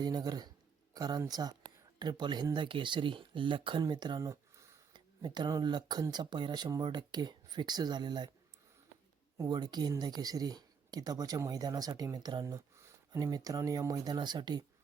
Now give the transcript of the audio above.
संभाजीनगरकरांचा triple Hind Kesari Lakhan. मित्रांनो, लखनचा पैरा 100% fix झालेला आहे वडकी हिंद केसरी किताबाच्या मैदानासाठी मित्रांनो. आणि मित्रांनो, या मैदानासाठी.